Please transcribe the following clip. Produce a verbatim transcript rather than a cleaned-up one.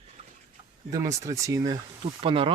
Демонстраційне. Тут панорама.